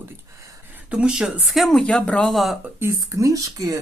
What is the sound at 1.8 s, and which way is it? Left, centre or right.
Speech, centre.